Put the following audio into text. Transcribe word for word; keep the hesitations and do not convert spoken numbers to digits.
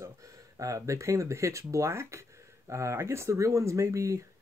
So uh, they painted the hitch black. Uh, I guess the real ones maybe.